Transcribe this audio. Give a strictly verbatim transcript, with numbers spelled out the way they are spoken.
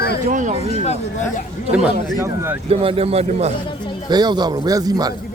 ကျွန်းရောက်ပြီ ဒီမှာဒီမှာဒီမှာဒီမှာဘယ်ရောက်သွားမလို့ဘယ်စီးမှာလဲ။